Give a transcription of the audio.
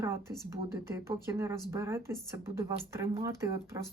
Розбиратись будете, і поки не розберетесь, це буде вас тримати от просто.